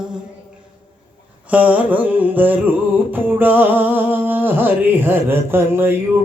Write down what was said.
ఆనందరూపుడా Harihara తనయుడా.